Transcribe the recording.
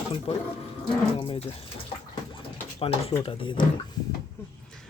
পরে এবং আমি এই যে পানির ফ্লোটা দিয়ে দেবো।